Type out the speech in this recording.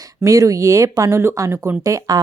మీరు ఏ పనులు అనుకుంటే ఆ